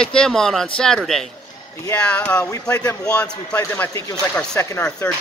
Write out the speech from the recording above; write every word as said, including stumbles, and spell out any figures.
Take them on on Saturday. Yeah, uh, we played them once. We played them, I think it was like our second or our third.